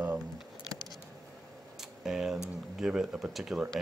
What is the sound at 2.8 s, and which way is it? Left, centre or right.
Speech, centre.